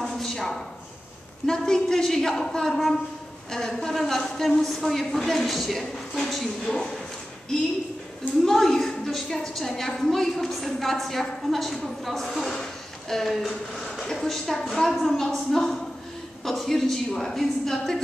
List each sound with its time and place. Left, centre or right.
0.0 s a sound: centre
1.4 s a woman's voice: centre
8.5 s a woman's voice: centre